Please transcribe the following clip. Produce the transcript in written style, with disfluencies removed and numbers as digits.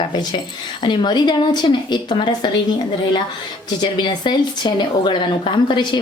આપે છે. અને મરીદાણા છે ને એ તમારા શરીરની અંદર રહેલા જે ચરબીના સેલ્સ છે એને ઓગાળવાનું કામ કરે છે.